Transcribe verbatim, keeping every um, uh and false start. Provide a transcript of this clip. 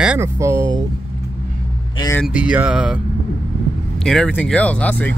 Manifold and the uh and everything else, I say.